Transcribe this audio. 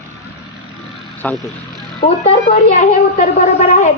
सांगतो. उत्तर कोरिया हे उत्तर बरोबर आहे.